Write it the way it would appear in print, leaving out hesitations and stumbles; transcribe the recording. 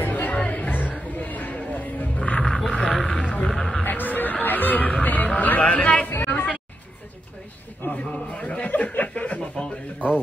Oh.